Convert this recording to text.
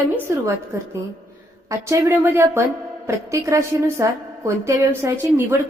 मी सुरुवात करते. आजच्या व्हिडिओमध्ये आपण प्रत्येक राशीनुसार कोणत्या व्यवसायाची निवड.